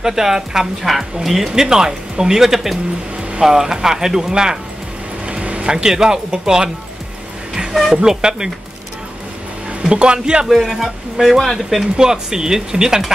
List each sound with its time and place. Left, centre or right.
0.0 s speech: centre
5.2 s speech: right
7.9 s speech: centre
9.8 s speech: right
10.4 s speech: centre
12.0 s speech: centre